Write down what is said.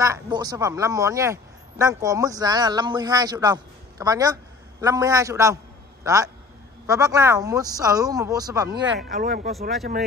Tại bộ sản phẩm 5 món nha, đang có mức giá là 52 triệu đồng các bác nhé, 52 triệu đồng. Đấy. Và bác nào muốn sở hữu một bộ sản phẩm như này, alo em có số like trên màn hình.